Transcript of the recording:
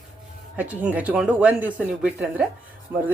ಹಿಂಗೆ ಹಚ್ಕೊಂಡು ಒಂದು ದಿವಸ ನೀವು ಬಿಟ್ರೆ ಅಂದ್ರೆ ಮರು.